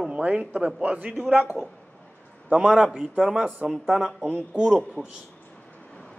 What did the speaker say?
Mind તમે positive રાખો, તમારા ભીતરમાં ક્ષમતાના અંકુરો ફૂટશે.